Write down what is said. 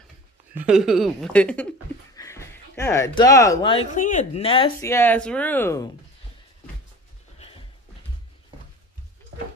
Move. God, dog, Lonnie, clean your nasty ass room.